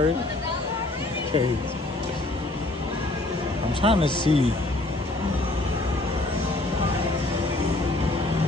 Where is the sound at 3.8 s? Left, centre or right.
Centre.